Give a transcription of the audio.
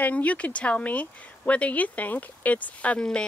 And you could tell me whether you think it's a male.